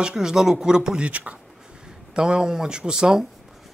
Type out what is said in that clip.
Da loucura política. Então é uma discussão.